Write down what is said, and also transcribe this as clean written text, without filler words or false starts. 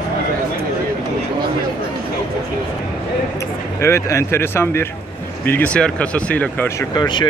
Evet, enteresan bir bilgisayar kasasıyla karşı karşıya.